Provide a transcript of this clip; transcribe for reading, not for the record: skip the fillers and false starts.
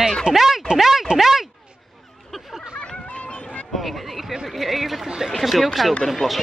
Nee, nee, nee, nee! Ik heb het heel koud. Stil, ik ben een plassen.